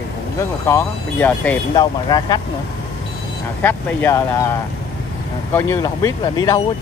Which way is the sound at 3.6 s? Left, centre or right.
Centre.